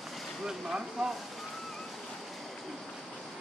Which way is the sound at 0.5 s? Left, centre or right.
Centre.